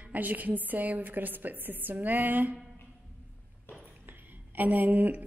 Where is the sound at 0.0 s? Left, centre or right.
Right.